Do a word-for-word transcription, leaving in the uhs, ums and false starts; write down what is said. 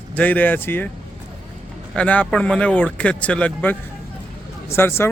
જઈ રહ્યા છીએ અને આ પણ મને ઓળખે જ છે લગભગ. સરસવ.